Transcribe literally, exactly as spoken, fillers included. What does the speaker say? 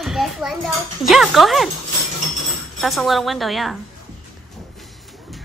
This window? Yeah, go ahead. That's a little window, yeah.